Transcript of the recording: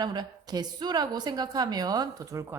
우리가 개수라고 생각하면 더 좋을 것 같아요.